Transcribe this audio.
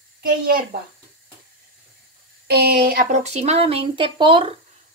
Que hierva aproximadamente por